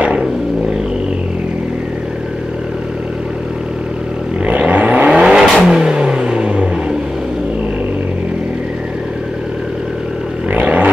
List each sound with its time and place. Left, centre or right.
4.5 s vehicle: right
5.5 s vehicle: centre
5.8 s vehicle: centre
10.5 s vehicle: right